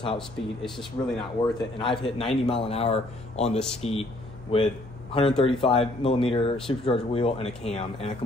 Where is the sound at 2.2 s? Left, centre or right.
Left.